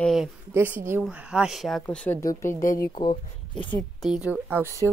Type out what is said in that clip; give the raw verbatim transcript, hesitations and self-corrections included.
É, decidiu rachar com sua dupla e dedicou esse título ao seu.